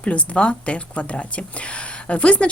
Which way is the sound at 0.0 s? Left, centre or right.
Left.